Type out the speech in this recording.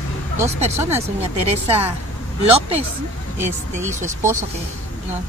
Dos personas, doña Teresa López y su esposo, que no.